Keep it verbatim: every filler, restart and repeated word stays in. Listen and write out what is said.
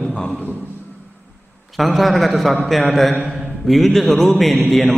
හාමුදුරුවෝ. සංසාරගත සත්වයාට විවිධ ස්වරූපයෙන් තියෙන.